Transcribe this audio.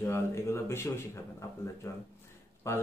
জল এগুলো বেশি বেশি খাবেন, আপেলের জল।